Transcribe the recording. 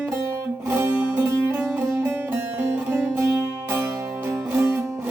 (no speech)